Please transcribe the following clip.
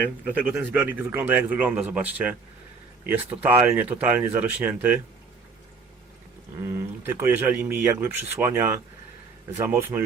Dlatego ten zbiornik wygląda, jak wygląda, zobaczcie. Jest totalnie, totalnie zarośnięty. Tylko jeżeli mi jakby przysłania za mocno.